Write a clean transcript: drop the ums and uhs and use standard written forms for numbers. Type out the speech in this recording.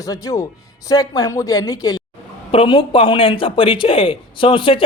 सचिव शेख महमूद यांनी केले. प्रमुख पाहुण्यांचा परिचय संस्थेच्या.